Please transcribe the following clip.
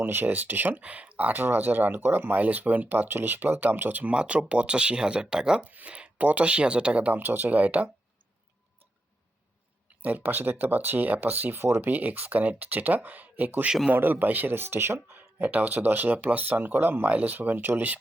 19-এর registration, 18,000 run করা, mileage পাবেন 45 plus, দাম চলছে মাত্র 85,000 টাকা। 85,000 টাকা দাম চলছে গাড়িটা। এর পাশে দেখতে পাচ্ছি Apache 4V x connect, যেটা 21 মডেল, 22-এর রেজিস্ট্রেশন। এটা হচ্ছে 10,000 প্লাস রান করা, মাইলেজ পাবেন 40।